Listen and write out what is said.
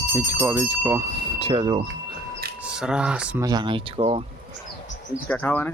હિંચકો બીચકો છે જો, સરસ મજાનો હિંચકો. હિંચકા ખાવાના.